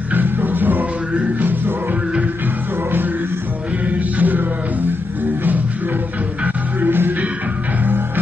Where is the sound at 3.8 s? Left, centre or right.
Right.